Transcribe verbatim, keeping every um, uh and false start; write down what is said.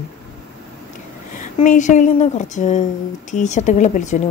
മീഷോയിൽ നിന്ന് കുറച്ച് ടീഷർട്ടുകൾ പിടിച്ചു.